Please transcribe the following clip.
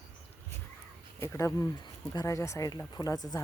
इकडं घराच्या साईडला फुलाचं झाड.